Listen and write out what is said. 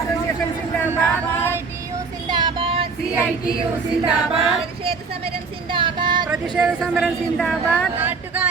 Association സിന്ദാബാദ്. CITU സിന്ദാബാദ്. CITU സിന്ദാബാദ്. പ്രതിഷേധ സമരം സിന്ദാബാദ്. പ്രതിഷേധ സമരം സിന്ദാബാദ്. നാട്ടുകാർ.